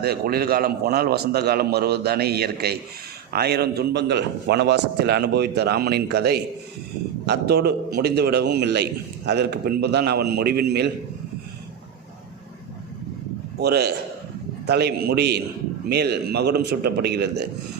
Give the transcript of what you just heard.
குளிர்காலம் போனால் வசந்த காலம் வருவதுதானே இயற்கை. 1000 துன்பங்கள் வனவாசத்தில் அனுபவித்த ராமனின் கதை அத்தோடு முடிந்துவிடவும் இல்லை. அதற்கு பின்புதான் அவன் முடிவின் மேல் ஒரு தலைமுடியின் மேல் மகுடம் சூட்டப்படுகிறது.